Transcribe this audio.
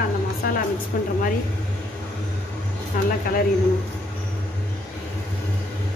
அந்த மசாலா மிக்ஸ் பண்ணுற மாதிரி நல்லா கிளறிடணும்.